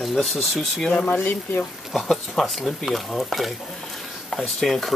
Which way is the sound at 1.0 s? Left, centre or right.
Left.